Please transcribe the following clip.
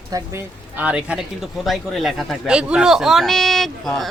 থাকবে। আর এখানে কিন্তু খোদাই করে লেখা থাকবে আপু এগুলো কাটসেলটা। অনেক হ্যাঁ।